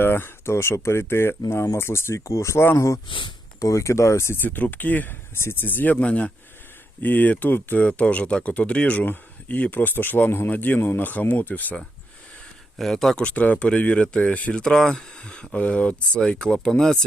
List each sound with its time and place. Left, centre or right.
0.0 s speech: left
1.6 s speech: left
2.7 s speech: left
4.4 s speech: left
5.4 s speech: left
5.6 s speech: left
7.0 s speech: left
7.9 s speech: left
10.5 s speech: left
12.8 s speech: centre
13.1 s speech: left
14.6 s speech: centre